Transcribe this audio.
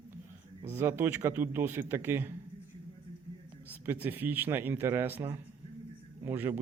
Заточка тут досить таки специфічна, інтересна. Може.